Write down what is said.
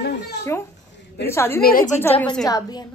क्यों? मेरी शादी मेरा जीजा पंजाबी है।